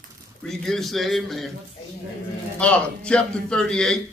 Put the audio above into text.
When you get it, say amen. Amen. Chapter 38.